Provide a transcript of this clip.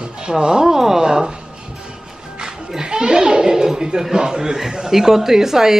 Oh. Enquanto isso, aí.